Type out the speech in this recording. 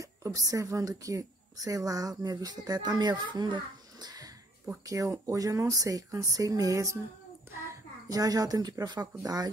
Observando que, sei lá, minha vista até tá meio funda, porque hoje eu não sei, cansei mesmo. Já já eu tenho que ir pra faculdade.